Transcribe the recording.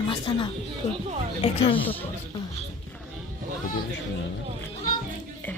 Masana. Dur. Ekranı tut. Kudurmuş mu ya?